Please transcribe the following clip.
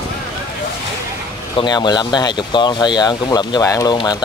Con ngao 15 tới 20 con thôi giờ cũng lụm cho bạn luôn mà.